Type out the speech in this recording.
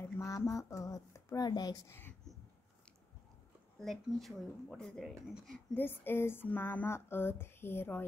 Mamaearth products. Let me show you what is there in it. This is Mamaearth hair oil.